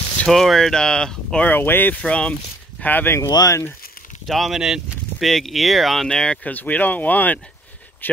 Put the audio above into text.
Toward or away from having one dominant big ear on there, because we don't want